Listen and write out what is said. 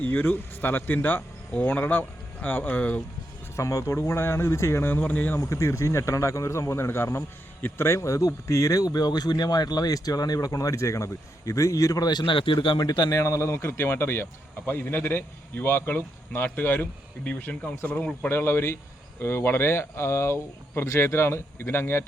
ഈ ഒരു സ്ഥലത്തിന്റെ ഓണറുടെ സമ്മതത്തോടു കൂടെയാണ് ഇത് ചെയ്യണതെന്ന് പറഞ്ഞു കഴിഞ്ഞാൽ നമുക്ക് തീർച്ചയായും ഞെട്ടലുണ്ടാക്കുന്ന ഒരു സംഭവം തന്നെയാണ്. കാരണം ഇത്രയും, അതായത് തീരെ ഉപയോഗശൂന്യമായിട്ടുള്ള വേസ്റ്റുകളാണ് ഇവിടെ കൊണ്ടുവന്ന് അടിച്ചേക്കണത്. ഇത് ഈ ഒരു പ്രദേശം നികത്തിയെടുക്കാൻ വേണ്ടി തന്നെയാണെന്നുള്ളത് നമുക്ക് കൃത്യമായിട്ട് അറിയാം. അപ്പോൾ ഇതിനെതിരെ യുവാക്കളും നാട്ടുകാരും ഡിവിഷൻ കൗൺസിലറും ഉൾപ്പെടെയുള്ളവർ വളരെ പ്രതിഷേധത്തിലാണ്. ഇതിന് അങ്ങേയറ്റം.